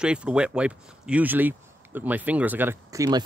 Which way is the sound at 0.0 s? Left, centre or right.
Centre.